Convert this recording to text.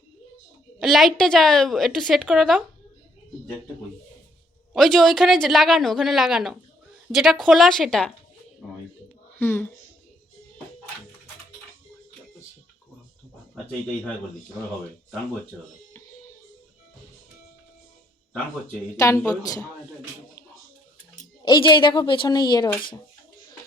লাইটটা যা একটু সেট করে দাও। জ্যাকটা কই? ওই যে ওইখানে যে লাগানো, ওখানে লাগানো, যেটা খোলা সেটা। ও, এইটা। হুম। আচ্ছা, এইটা এই ধারে করে দিচ্ছি, তবে হবে। টান পড়ছে দাদা, টান পড়ছে। টান পড়ছে। এই যে, এই দেখো পেছনে ইয়ে রয়েছে।